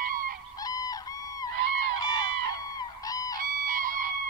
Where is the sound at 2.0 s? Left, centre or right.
Centre.